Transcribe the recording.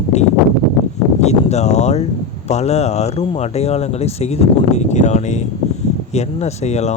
இந்த ஆள் பல அரும் அடையாளங்களைச் செய்து கொண்டிருக்கிறானே, என்ன செய்யலாம்?